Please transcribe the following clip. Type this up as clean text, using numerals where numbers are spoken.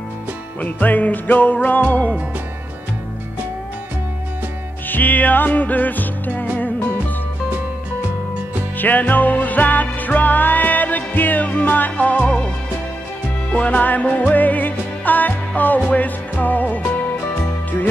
When things go wrong, she understands. She knows I try to give my all. When I'm away, I always call.